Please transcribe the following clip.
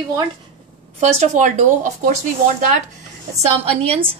Want? First of all, dough, of course we want that. Some onions.